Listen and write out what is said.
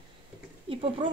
І попробуємо.